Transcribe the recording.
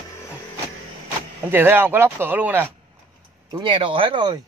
Anh chị thấy không, có lóc cửa luôn nè. Chủ nhà độ hết rồi.